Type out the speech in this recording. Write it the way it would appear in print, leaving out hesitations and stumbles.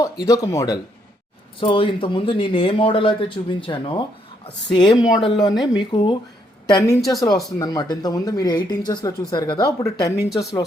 ఇదొక model. So ఇంతకుముందు నేను ఏ మోడల్ అయితే చూపించానో సేమ్ మోడల్లోనే మీకు 10 ఇంచెస్లో వస్తుంది అనమాట. ఇంతకుముందు మీరు 8 ఇంచెస్లో చూసారు కదా, ఇప్పుడు 10 ఇంచెస్లో.